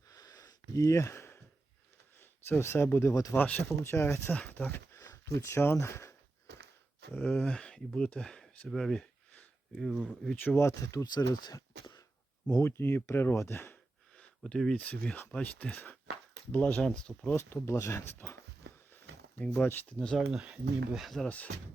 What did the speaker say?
І це все буде от ваше, виходить. Так, тут чан. І будете себе відчувати тут серед могутньої природи. Подивіться собі, бачите, блаженство, просто блаженство. Як бачите, на жаль, ніби зараз.